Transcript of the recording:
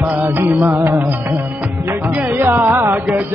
पाहि मां. यज्ञयाग.